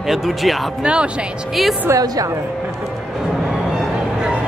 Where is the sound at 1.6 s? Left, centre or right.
Centre.